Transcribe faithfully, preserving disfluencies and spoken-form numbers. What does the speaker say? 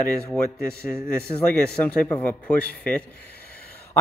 That is what this is. This is like a, some type of a push fit.